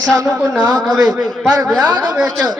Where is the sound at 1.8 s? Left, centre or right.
Right.